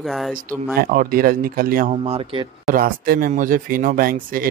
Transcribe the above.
Guys तो मैं और धीरज निकल लिया हूँ मार्केट। रास्ते में मुझे फिनो बैंक से।